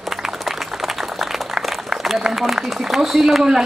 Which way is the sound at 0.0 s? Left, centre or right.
Centre.